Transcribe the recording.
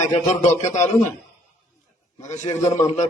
माझ्या जर डोक्यात आलं ना, मगाशी एक जण म्हणला.